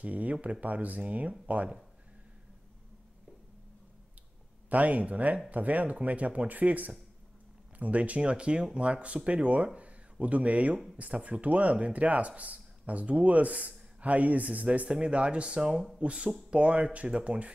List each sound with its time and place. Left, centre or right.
0.0 s speech: right
4.6 s speech: right
14.9 s speech: right